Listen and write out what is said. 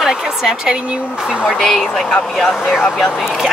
I kept Snapchatting you a few more days, like I'll be out there, I'll be out there.